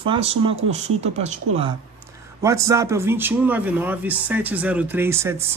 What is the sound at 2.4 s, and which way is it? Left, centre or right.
Speech, centre.